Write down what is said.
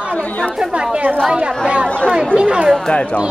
出發嘅可以入嘅，長天號。真係撞。